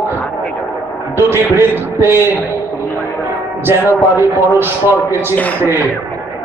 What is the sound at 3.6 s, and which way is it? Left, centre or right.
A man's voice, right.